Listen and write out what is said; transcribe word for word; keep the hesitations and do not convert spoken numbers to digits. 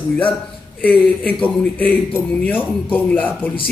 Seguridad eh, en, comuni- en comunión con la policía.